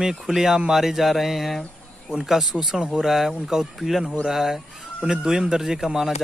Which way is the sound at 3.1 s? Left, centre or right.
Centre.